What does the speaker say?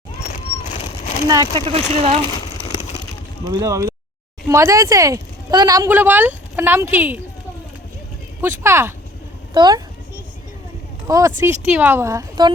না, একটা একটা করে ছিঁড়ে দাও। মজা হয়েছে? তোদের নামগুলো বল, তোর নাম কি? পুষ্পা। তোর? ও সৃষ্টি। বাবা, তোর?